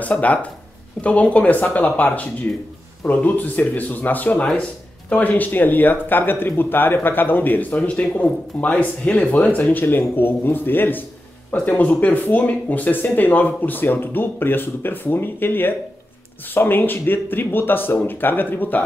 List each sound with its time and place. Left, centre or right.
0.0 s speech: left